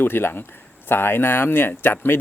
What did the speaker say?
ดูทีหลัง สายน้ำเนี่ยจัดไม่